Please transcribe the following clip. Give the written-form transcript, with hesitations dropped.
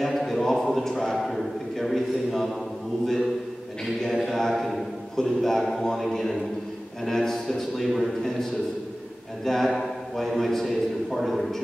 Have to get off of the tractor, pick everything up, move it, and then get back and put it back on again. And that's labor intensive. And that, why you might say, is their part of their job.